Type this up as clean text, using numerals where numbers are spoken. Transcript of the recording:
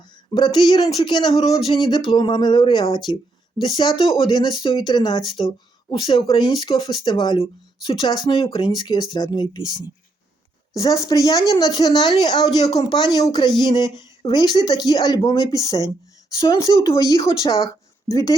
Брати Яремчуки нагороджені дипломами лауреатів 10, 11 і 13 Усеукраїнського фестивалю сучасної української естрадної пісні. За сприянням Національної аудіокомпанії України вийшли такі альбоми пісень: «Сонце у твоїх очах».